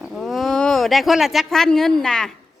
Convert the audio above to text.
โอ้ ได้คนละจักพันเงินน่ะ